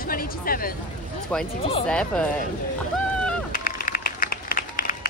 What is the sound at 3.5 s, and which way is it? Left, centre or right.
Applause, left.